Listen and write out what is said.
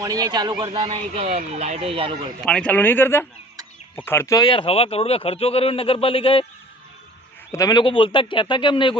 પાણી ચાલુ કરતા નહીં કે લાઇટ ચાલુ કરતા. પાણી ચાલુ નહીં કરતા? ખર્ચો યાર, 1.25 કરોડ રૂપિયા ખર્ચો કર્યો નગરપાલિકાએ, તો તમે લોકો બોલતા કહેતા કેમ નહીં?